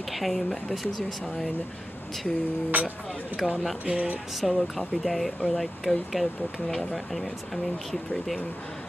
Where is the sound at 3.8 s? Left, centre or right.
Right.